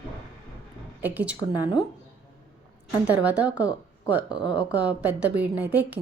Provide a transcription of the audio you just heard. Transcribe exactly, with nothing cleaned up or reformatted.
ఎక్కించుకున్నాను. దాని తర్వాత ఒక ఒక పెద్ద బీడ్ని అయితే ఎక్కి.